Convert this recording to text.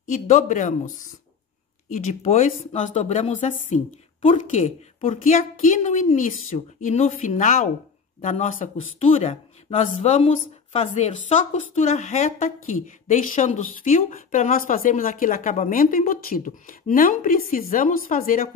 E dobramos. E depois, nós dobramos assim. Por quê? Porque aqui no início e no final da nossa costura, nós vamos fazer só costura reta aqui, deixando os fios para nós fazermos aquele acabamento embutido. Não precisamos fazer a